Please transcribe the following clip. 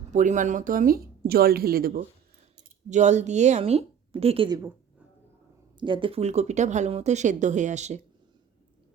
পরিমাণ মতো আমি জল ঢেলে দেবো। জল দিয়ে আমি ঢেকে দেবো যাতে ফুলকপিটা ভালো মতো সেদ্ধ হয়ে আসে।